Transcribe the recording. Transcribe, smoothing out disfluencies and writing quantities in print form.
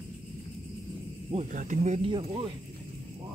Woi, liatin biar dia, woi.